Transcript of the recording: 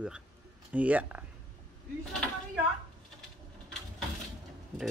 Ja. U is dat Marianne?